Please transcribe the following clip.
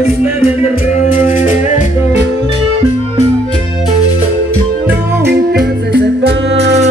Ustedes ruego, nunca se separen.